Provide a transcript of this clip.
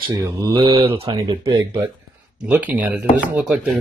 Actually a little tiny bit big, but looking at it, it doesn't look like